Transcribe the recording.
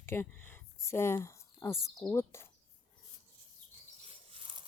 Це аскот.